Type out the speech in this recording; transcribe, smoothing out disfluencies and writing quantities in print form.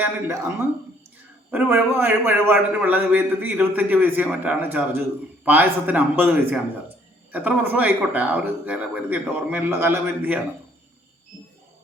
ഞാനില്ല. അന്ന് ഒരു വഴിപാടിന് വെള്ള നിവേദ്യത്തിന് 25 പൈസയോ മറ്റാണ് ചാർജ്. പായസത്തിന് 50 പൈസയാണ് ചാർജ്. എത്ര വർഷവും ആയിക്കോട്ടെ, ആ ഒരു കാലപരിധി, എന്റെ ഓർമ്മയിലുള്ള കാലപരിധിയാണ്.